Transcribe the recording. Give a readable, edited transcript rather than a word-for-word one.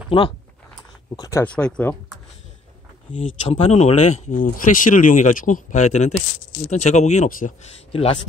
구나, 뭐 그렇게 알 수가 있고요. 이 전파는 원래 후레쉬를 이용해 가지고 봐야 되는데 일단 제가 보기엔 없어요. 라스트.